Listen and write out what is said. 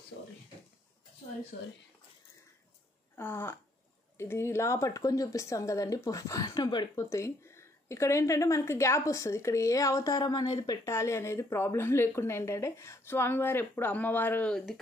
Sorry, ఇది ఇలా పట్టుకొని చూపిస్తాం కదండి, పొరపాటున పడిపోతాయి. ఇక్కడ ఏంటంటే మనకి గ్యాప్ వస్తుంది. ఇక్కడ ఏ అవతారం అనేది పెట్టాలి అనేది ప్రాబ్లం లేకుండా ఏంటంటే స్వామివారు ఎప్పుడు అమ్మవారు.